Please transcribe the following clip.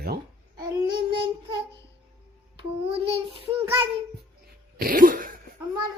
엘리멘탈 보는 순간 엄마.